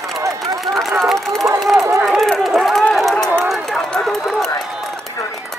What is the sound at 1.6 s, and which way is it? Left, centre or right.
Run, centre.